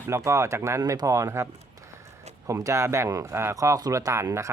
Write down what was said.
แล้วก็จากนั้นไม่พอนะครับ ผมจะแบ่งคอกสุลต่านนะครับ